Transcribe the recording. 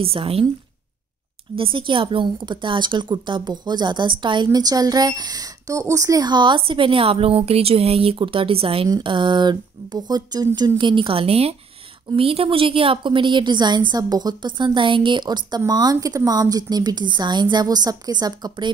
Design. जैसे कि आप लोगों को पता है आजकल कुर्ता बहुत ज़्यादा स्टाइल में चल रहा है, तो उस लिहाज से मैंने आप लोगों के लिए जो है ये कुर्ता डिज़ाइन बहुत चुन चुन के निकाले हैं। उम्मीद है मुझे कि आपको मेरे ये डिज़ाइन सब बहुत पसंद आएंगे और तमाम के तमाम जितने भी डिज़ाइन हैं वो सब के सब कपड़े।